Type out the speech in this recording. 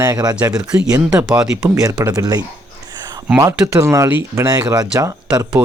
விநாயகராஜாவிற்கு எந்த பாதிப்பும் ஏற்படவில்லை. மாற்றுத்திறனாளி விநாயகராஜா தற்போது.